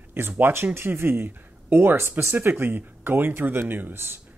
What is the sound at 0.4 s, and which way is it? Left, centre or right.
Speech, right.